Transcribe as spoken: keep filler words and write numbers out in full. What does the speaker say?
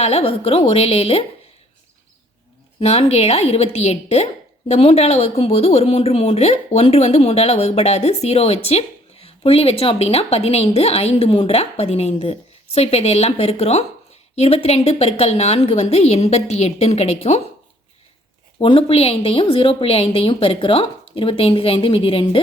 வகுக்கிறோம். ஒரே ஏழு, நான்கு ஏழா இருபத்தி எட்டு. இந்த மூன்றால் வகுக்கும்போது ஒரு மூன்று மூன்று, ஒன்று வந்து மூன்றால் வகுப்படாது, ஜீரோ வச்சு புள்ளி வச்சோம் அப்படின்னா பதினைந்து, ஐந்து மூன்றா பதினைந்து. ஸோ இப்போ இதையெல்லாம் பெருக்கிறோம். இருபத்தி ரெண்டு பெருக்கல் நான்கு வந்து எண்பத்தி எட்டுன்னு கிடைக்கும். ஒன்று புள்ளி ஐந்தையும் ஜீரோ புள்ளி ஐந்தையும் பெருக்கிறோம். இருபத்தைந்துக்கு ஐந்து மீதி ரெண்டு.